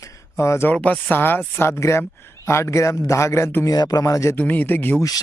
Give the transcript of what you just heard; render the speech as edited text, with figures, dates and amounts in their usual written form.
जवळपास 6-7 gram, 8 gram, 10 gram तुम्ही या प्रमाणात जे तुम्ही इथे घेऊ शकता.